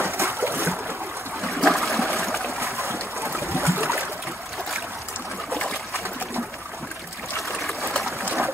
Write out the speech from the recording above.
(no speech)